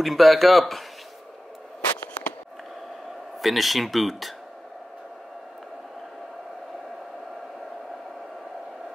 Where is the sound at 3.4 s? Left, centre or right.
Centre.